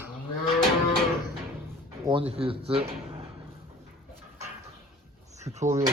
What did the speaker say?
12 litre süt oluyor.